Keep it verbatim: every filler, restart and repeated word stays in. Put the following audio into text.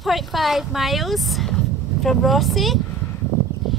Point five miles from Rossie.